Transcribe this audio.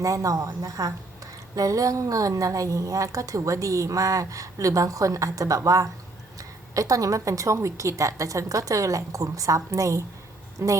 แน่นอนนะคะ และเรื่องเงินอะไรอย่างเงี้ยก็ถือว่าดีมาก หรือบางคนอาจจะแบบว่า เอ้ยตอนนี้มันเป็นช่วงวิกฤตอะแต่ฉันก็เจอแหล่งขุมทรัพย์ใน